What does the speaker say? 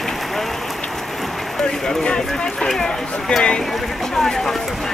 Okay.